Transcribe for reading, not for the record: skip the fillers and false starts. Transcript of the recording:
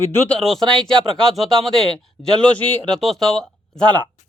विद्युत रोषणाईच्या प्रकाशझोतामध्ये जल्लोषी रथोत्सव झाला.